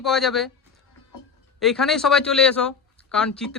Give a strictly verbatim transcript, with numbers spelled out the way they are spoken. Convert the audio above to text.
পাওয়া যাবে। এইখানেই সবাই চলে এসো, কারণ চিত্র।